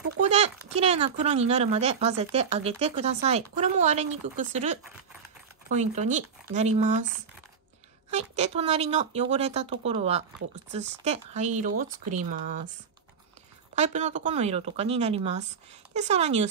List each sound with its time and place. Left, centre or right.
0.2 s speech: centre
8.1 s speech: centre
13.7 s speech: centre